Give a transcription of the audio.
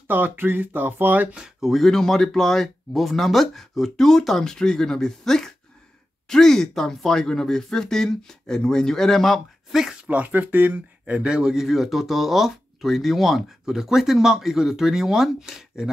star 3 star 5. So we're going to multiply both numbers. So 2 times 3 is going to be 6. 3 times 5 is going to be 15. And when you add them up, 6 plus 15, and that will give you a total of 21. So the question mark equal to 21. And